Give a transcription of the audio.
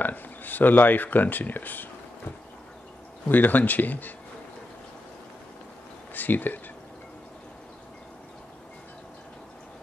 So life continues. We don't change. See that.